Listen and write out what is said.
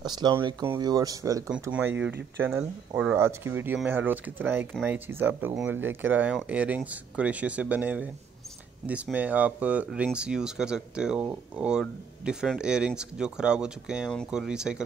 अस्सलाम वालेकुम viewers, welcome to my YouTube channel. और आज की वीडियो में हर रोज़ की तरह एक नई चीज़ आप लोगों के लिए लेकर आया हूँ, इयररिंग्स क्रोशिया से बने हुए, जिसमें आप रिंग्स यूज़ कर सकते हो और डिफरेंट इयररिंग्स जो ख़राब हो चुके हैं उनको रिसाइकल।